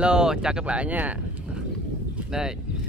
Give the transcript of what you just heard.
Hello, chào các bạn nha. Đây.